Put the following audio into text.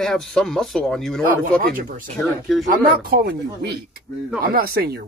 Have some muscle on you in order to fucking 100%. carry shit I'm not around. calling you weak. No, I'm not saying you're